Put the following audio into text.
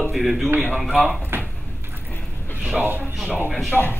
Did they do in Hong Kong? Shop, shop, and shop.